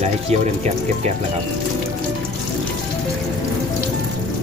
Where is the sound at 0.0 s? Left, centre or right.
Right.